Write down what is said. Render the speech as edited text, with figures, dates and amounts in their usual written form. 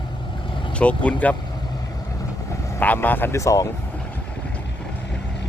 โชกุนครับ ตามมาคันที่สอง